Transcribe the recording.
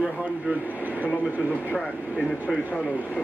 100 kilometres of track in the two tunnels.